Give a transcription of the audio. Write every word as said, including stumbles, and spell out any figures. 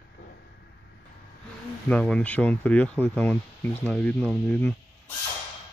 Да, вон еще он приехал, и там он, не знаю, видно вам, не видно.